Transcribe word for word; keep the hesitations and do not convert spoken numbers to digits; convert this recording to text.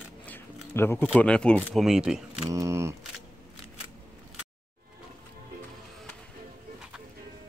They have a cook out food for me eat it. Mm.